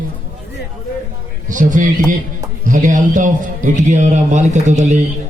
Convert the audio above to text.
ಶಫಿ ಇಟ್ಗಿ ಹಾಗೆ ಅಲ್ತಾಫ್ ಇಟ್ಗಿ ಅವರ ಮಾಲೀಕತ್ವದಲ್ಲಿ.